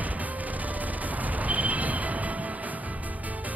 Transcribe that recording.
(no speech)